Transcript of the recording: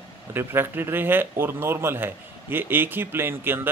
Refracted रे है और नॉर्मल है, ये एक ही प्लेन के अंदर।